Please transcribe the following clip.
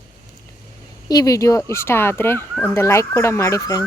ಈ ವಿಡಿಯೋ ಇಷ್ಟ ಆದರೆ ಒಂದು ಲೈಕ್ ಕೂಡ ಮಾಡಿ ಫ್ರೆಂಡ್ಸ್.